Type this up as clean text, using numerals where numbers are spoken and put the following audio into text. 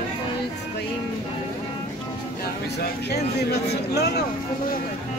כל צבעים. כן, זה לא, לא, זה לא יורד.